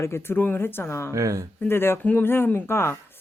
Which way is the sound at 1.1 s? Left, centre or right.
Right.